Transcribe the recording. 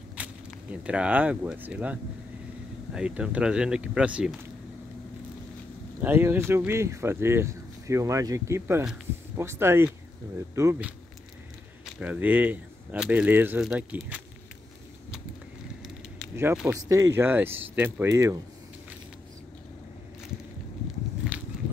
Entrar água, sei lá. Aí estão trazendo aqui para cima. Aí eu resolvi fazer essa filmagem aqui para postar aí no YouTube, para ver a beleza daqui. Já postei já esse tempo aí.